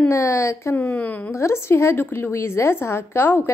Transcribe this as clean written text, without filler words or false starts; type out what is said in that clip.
كنغرس فيها دوك اللويزات هكا.